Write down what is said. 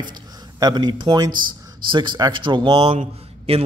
Ebony points, 6 extra long.